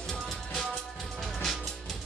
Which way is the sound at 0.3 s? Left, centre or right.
Centre.